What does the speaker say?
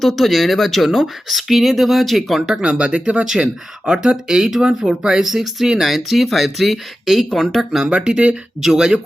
তথ্য জেনে নেবার জন্য স্ক্রিনে দেওয়া যে কন্ট্যাক্ট নাম্বার দেখতে পাচ্ছেন, অর্থাৎ 8145639353, এই কন্ট্যাক্ট নাম্বারটিতে যোগাযোগ।